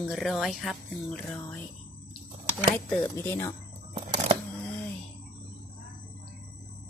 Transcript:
100 ครับ 100 หลายเติบอยู่เด้เนาะ เอ้ย